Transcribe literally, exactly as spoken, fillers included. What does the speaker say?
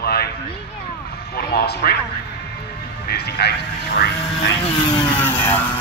Quarter mile sprint. There's the eight three eight.